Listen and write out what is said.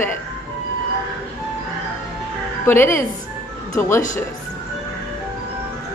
But it is delicious.